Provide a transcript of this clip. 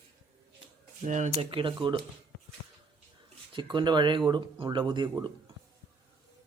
ഇതാണ് ചക്കിയുടെ കൂട്. ചിക്കുവിന്റെ പഴയ കൂടും ഉള്ള പുതിയ കൂടും.